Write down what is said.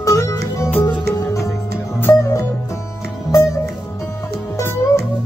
(no speech)